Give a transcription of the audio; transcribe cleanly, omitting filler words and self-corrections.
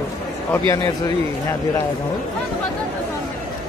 अभियान यसरी यहाँ लिएर आएका हौँ।